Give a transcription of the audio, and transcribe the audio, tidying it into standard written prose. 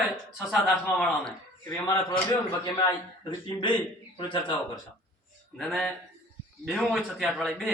6, 7, 8માં વાળાને કે ભાઈ અમારા થોડા બે, બાકી અમે આ બધી ટીમ બે થોડી ચર્ચાઓ કરશે. અને બે હોય 6 થી 8 વાળા બે.